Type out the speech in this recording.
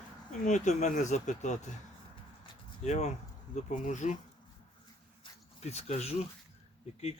Ви можете в мене запитати. Я вам допоможу, підскажу, який.